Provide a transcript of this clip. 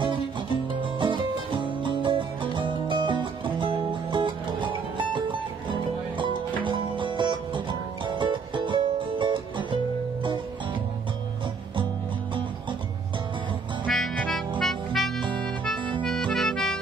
(no speech)